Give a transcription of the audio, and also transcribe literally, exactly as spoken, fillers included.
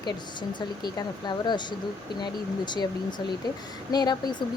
கிடச்சிச்சின்னு சொல்லி கேட்க, அந்த ஃப்ளவர் வாஷ் இது பின்னாடி இருந்துச்சு அப்படின்னு சொல்லிட்டு நேராக போய் சுபி.